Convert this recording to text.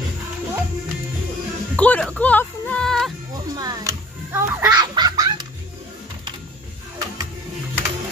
Go off now. Oh my. Oh my.